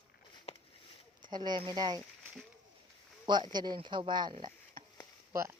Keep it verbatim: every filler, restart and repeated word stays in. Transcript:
ถ้าเลื่อยไม่ได้ วะจะเดินเข้าบ้านละ วะ